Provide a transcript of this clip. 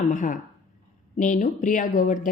నమః. నేను ప్రియా గోవర్ధన్.